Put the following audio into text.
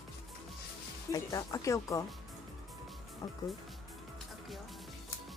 開いた？開けようか。開く？開くよ。